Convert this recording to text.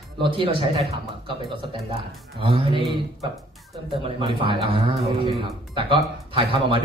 รถที่เราใช้ถ่ายทำอ่ะก็เป็นรถ standard ไม่ได้แบบเพิ่มเติมอะไรมาก modify โอเคครับ แต่ก็ถ่ายทำออกมา